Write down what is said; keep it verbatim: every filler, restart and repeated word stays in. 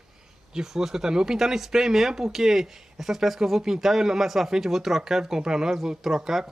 De fosca também. Vou pintar no spray mesmo, porque essas peças que eu vou pintar, eu, mais pra frente eu vou trocar, vou comprar nova, vou trocar.